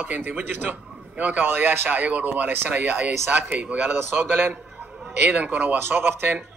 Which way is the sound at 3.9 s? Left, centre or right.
Right.